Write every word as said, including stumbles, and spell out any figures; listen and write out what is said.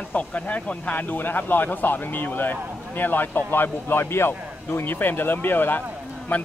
ตกกระแทกทนทานดูนะครับ รอยทดสอบยังมีอยู่เลย เนี่ยรอยตกรอยบุบรอยเบี้ยว ดูอย่างนี้เฟรมจะเริ่มเบี้ยวแล้ว มัน